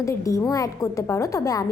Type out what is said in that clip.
মধ্যে ডিমও অ্যাড করতে পারো, তবে আমি